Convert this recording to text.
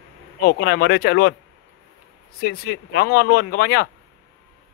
Ồ, con này MD chạy luôn. Xịn xịn quá ngon luôn các bác nhá.